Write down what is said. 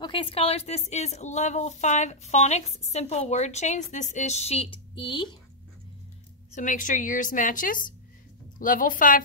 Okay, scholars, this is level 5 phonics, simple word chains. This is sheet E. So make sure yours matches. Level 5.